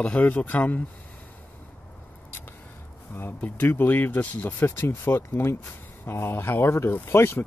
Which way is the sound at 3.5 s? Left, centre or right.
Left.